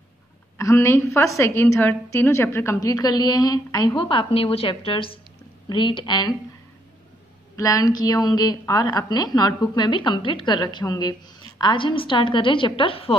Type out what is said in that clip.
हमने first, second, third तीनों chapter complete कर लिए हैं। I hope आपने वो chapters read and learn किए होंगे और अपने नोटबुक में भी कंप्लीट कर रखे होंगे। आज हम स्टार्ट कर रहे हैं चैप्टर 4।